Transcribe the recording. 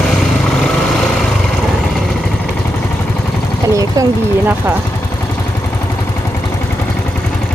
อันนี้เครื่องดีนะคะ